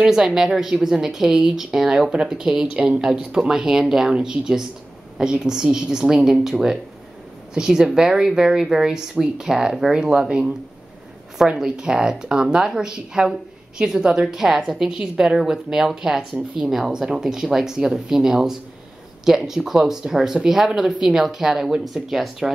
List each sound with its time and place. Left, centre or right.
0.0 s speech: centre